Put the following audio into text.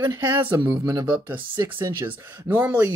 Even has a movement of up to 6 inches. Normally,